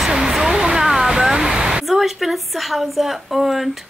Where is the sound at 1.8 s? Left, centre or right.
Centre.